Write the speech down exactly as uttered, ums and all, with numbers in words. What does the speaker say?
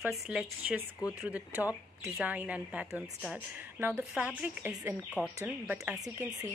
First, let's just go through the top design and pattern style. Now the fabric is in cotton, but as you can see,